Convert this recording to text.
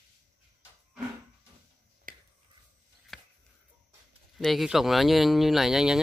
Đây cái cổng nó như này nha anh em nhé.